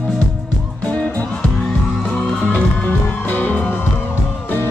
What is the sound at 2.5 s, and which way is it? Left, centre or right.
Music, left.